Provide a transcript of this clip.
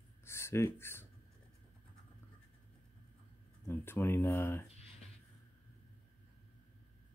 6, and 29.